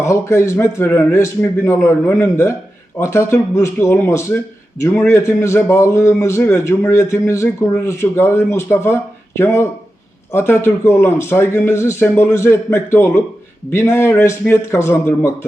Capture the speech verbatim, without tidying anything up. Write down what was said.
Halka hizmet veren resmi binaların önünde Atatürk büstü olması, Cumhuriyetimize bağlılığımızı ve Cumhuriyetimizin kurucusu Gazi Mustafa Kemal Atatürk'e olan saygımızı sembolize etmekte olup binaya resmiyet kazandırmaktadır.